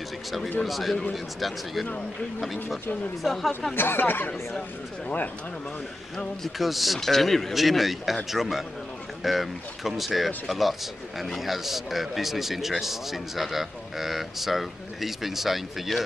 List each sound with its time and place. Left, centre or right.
0.7 s speech: centre
3.7 s speech: left
6.6 s speech: centre